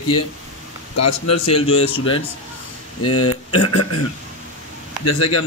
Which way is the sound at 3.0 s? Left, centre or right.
Left.